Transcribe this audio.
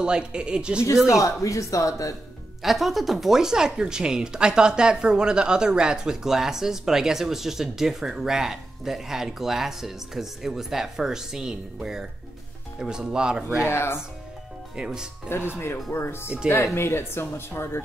Like, it just really... We just thought that... I thought that the voice actor changed. I thought that for one of the other rats with glasses, but I guess it was just a different rat that had glasses, because it was that first scene where there was a lot of rats. Yeah. It was... That just made it worse. It did. That made it so much harder.